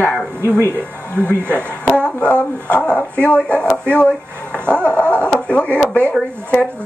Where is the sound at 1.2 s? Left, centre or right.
Left.